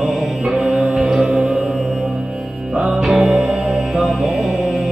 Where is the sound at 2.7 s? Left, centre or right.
Right.